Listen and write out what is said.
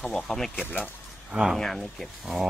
เขาบอกเขาไม่เก็บแล้ว อ้าว งานไม่เก็บ อ๋อ